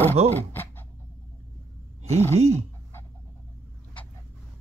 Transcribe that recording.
Ho ho. Hee hee.